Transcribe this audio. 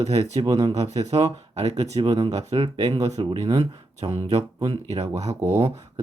집어넣은 값에서 아래 끝 집어넣은 값을 뺀 것을 우리는 정적분이라고 하고, 그